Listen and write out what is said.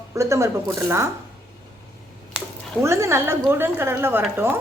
உளுத்தம்பருப்பு போட்டுடலாம். உளுந்து நல்லா கோல்டன் கலரில் வரட்டும்.